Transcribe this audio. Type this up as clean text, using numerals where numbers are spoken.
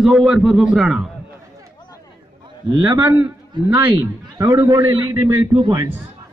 Over for Bumrana. 11-9. Thavidukoni leading by 2 points.